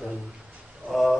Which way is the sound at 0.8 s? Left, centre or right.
Centre.